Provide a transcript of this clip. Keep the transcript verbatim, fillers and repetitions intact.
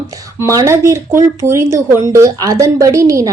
மனதிற்குள் புரிந்து கொண்டு அதன்படி நீ.